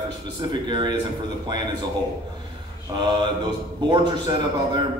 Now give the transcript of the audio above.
For specific areas and for the plan as a whole. Those boards are set up out there.